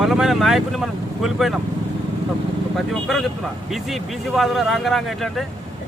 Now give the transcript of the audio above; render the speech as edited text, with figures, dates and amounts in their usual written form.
బలమైన నాయకుడిని మనం కోల్పోయినాం. ప్రతి ఒక్కరూ చెప్తున్నా, బీసీ వాదుల రాంగ రాంగ ఎట్లంటే.